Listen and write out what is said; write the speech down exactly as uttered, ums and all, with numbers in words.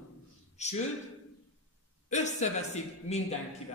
Sőt, összeveszik mindenkivel.